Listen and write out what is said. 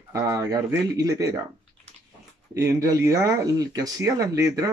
A Gardel y Le Pera. En realidad, el que hacía las letras